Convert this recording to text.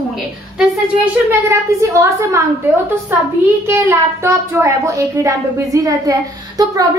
होंगे। तो इस सिचुएशन में अगर आप किसी और से मांगते हो तो सभी के लैपटॉप जो है वो एक ही टाइम पे बिजी रहते हैं, तो प्रॉब्लम।